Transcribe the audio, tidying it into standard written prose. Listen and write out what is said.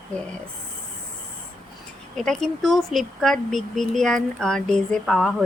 Yes, এটা কিন্তু Flipkart big billion ডেজে পাওয়া।